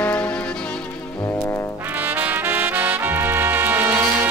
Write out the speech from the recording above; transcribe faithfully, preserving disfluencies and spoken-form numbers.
(no speech)